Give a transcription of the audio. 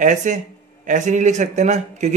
ऐसे ऐसे नहीं लिख सकते ना, क्योंकि।